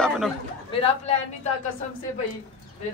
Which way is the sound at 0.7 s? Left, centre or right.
Centre.